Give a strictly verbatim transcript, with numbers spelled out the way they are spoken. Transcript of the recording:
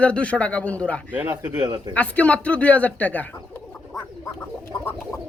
দুশো টাকা বন্ধুরা। দেন আজকে দুই হাজার টাকা। আজকে মাত্র দুই হাজার টাকা।